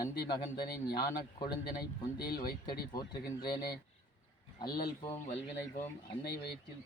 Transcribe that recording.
நந்தி மகந்தனை ஞானக் கொழுந்தினை புந்தியில் வைத்தடி போற்றுகின்றேனே. அல்லல் போம் வல்வினை போம் அன்னை வயிற்றில்.